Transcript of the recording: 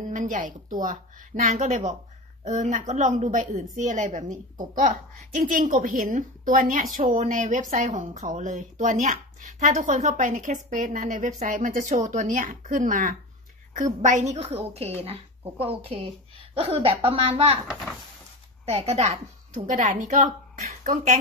มันใหญ่กับตัว นางก็เลยบอก เออนางก็ลองดูใบอื่นซิอะไรแบบนี้ กบก็จริง ๆ กบเห็นตัวเนี้ยโชว์ในเว็บไซต์ของเขาเลย ตัวเนี้ย ถ้าทุกคนเข้าไปใน Kate Spade นะในเว็บไซต์มันจะโชว์ตัวเนี้ยขึ้นมา คือใบนี้ก็คือโอเคนะกบก็โอเค ก็คือแบบประมาณว่า แต่กระดาษถุงกระดาษนี้ก็ก้องแก๊ง